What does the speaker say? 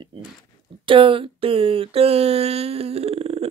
Do, do, do.